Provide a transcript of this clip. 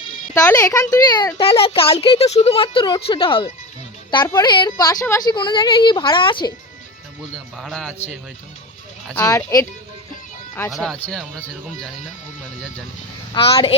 তাহলে এখান থেকে তাহলে কালকেই তো শুধুমাত্র রোড শোটা হবে, তারপরে এর পাশাপাশি কোনো জায়গায় কি ভাড়া আছে? বলতে ভাড়া আছে হয়তো। আর আচ্ছা, ভাড়া আছে, আমরা সেরকম জানি না, ও ম্যানেজার জানে। আর।